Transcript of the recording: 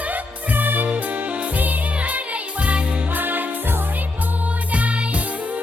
กครัน เสียในวันหวานสุริภูใด